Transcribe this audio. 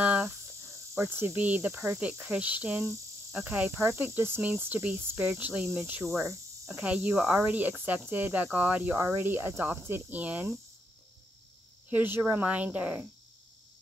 Or to be the perfect Christian. Okay, perfect just means to be spiritually mature. Okay, you are already accepted by God. You're already adopted in. Here's your reminder.